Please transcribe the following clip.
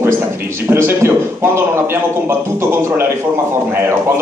Questa crisi. Per esempio, quando non abbiamo combattuto contro la riforma Fornero, quando